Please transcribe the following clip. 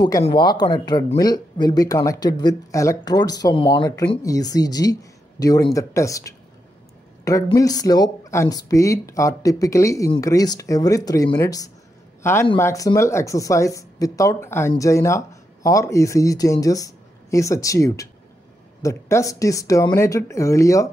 Who can walk on a treadmill will be connected with electrodes for monitoring ECG during the test. Treadmill slope and speed are typically increased every 3 minutes and maximal exercise without angina or ECG changes is achieved. The test is terminated earlier.